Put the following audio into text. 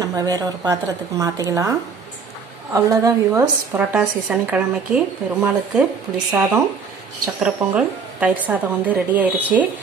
நம்ம வேற ஒரு பாத்திரத்துக்கு மாற்றிக்கலாம். அவ்வளோதான் வியூவர்ஸ், புரட்டாசி சனிக்கிழமைக்கு பெருமாளுக்கு புளி சாதம், சக்கரை பொங்கல், தயிர் சாதம் வந்து ரெடி ஆயிடுச்சு.